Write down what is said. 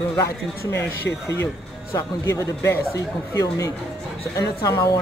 Been writing too many shit for you, so I can give it the best, so you can feel me. So anytime I want.